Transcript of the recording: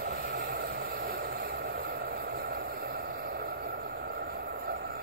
(no speech)